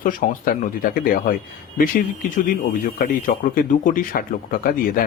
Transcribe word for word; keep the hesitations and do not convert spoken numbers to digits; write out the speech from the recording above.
সংস্থার নথি তাকে দেওয়া হয়। বেশি কিছুদিন অভিযোগকারী এই চক্রকে দু কোটি ষাট লক্ষ টাকা দিয়ে দেন।